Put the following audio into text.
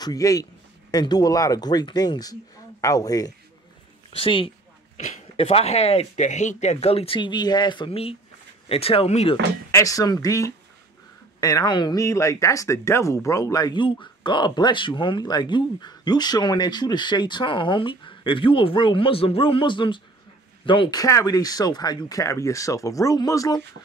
Create and do a lot of great things out here. See, if I had the hate that Gully TV had for me and tell me to SMD and I don't need, like, that's the devil, bro. Like, you, God bless you, homie. Like, you showing that you the shaitan, homie. If you a real Muslim, real Muslims don't carry themselves how you carry yourself. A real Muslim